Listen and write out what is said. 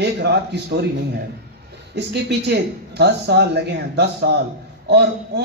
एक रात की स्टोरी नहीं है, इसके पीछे 10 साल लगे हैं, 10 साल। और।